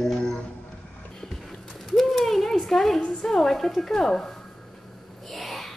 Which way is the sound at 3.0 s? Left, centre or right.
Centre.